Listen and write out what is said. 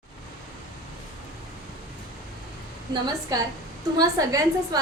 नमस्कार, तुम्हा सगळ्यांचं स्वागत.